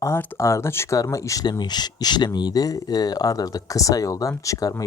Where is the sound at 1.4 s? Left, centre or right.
Left.